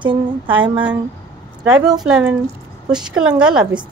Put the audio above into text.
Thymine, riboflavin పుష్కలంగా లభిస్తాయి.